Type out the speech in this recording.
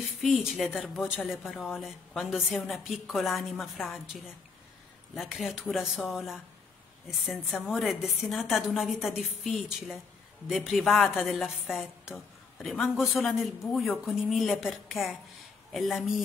Difficile dar voce alle parole quando sei una piccola anima fragile. La creatura sola e senza amore è destinata ad una vita difficile, deprivata dell'affetto. Rimango sola nel buio con i mille perché e la mia.